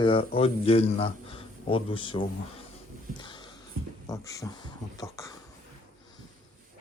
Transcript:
Отдельна від усього. Так що, отак.